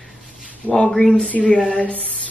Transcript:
Walgreens, CVS,